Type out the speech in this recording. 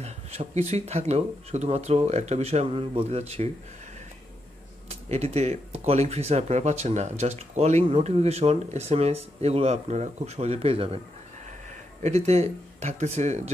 সব কিছুই থাকলেও শুধুমাত্র একটা বিষয় আমি বলতে চাচ্ছি, এটিতে কলিং ফিচার আপনারা পাচ্ছেন না, just calling, notification, SMS এগুলো আপনারা খুব সহজে পেয়ে যাবেন। এটিতে থাকতেছে।